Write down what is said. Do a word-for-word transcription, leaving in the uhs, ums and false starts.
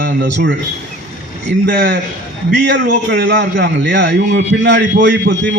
அந்த சூழல். இந்த பிஎல்ஓக்கள் எல்லாம் இருக்காங்க இல்லையா, இவங்க பின்னாடி போய் இப்போ திமுக.